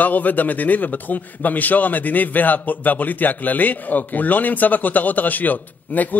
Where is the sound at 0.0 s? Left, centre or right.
Left.